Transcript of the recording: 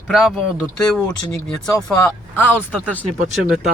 Prawo, do tyłu, czy nikt nie cofa, a ostatecznie patrzymy tam.